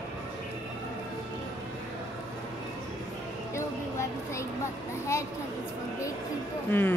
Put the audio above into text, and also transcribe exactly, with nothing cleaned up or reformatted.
It'll do everything but the head because it's for big people. Mm.